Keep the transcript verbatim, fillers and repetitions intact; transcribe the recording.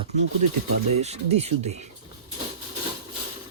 Ну куди ти падаєш? Іди сюди.